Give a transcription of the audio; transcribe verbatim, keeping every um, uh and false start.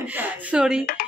Sorry.